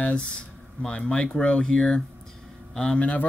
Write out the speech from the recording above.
Has my micro here, and I've